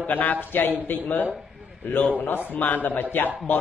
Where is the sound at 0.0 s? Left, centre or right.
Left.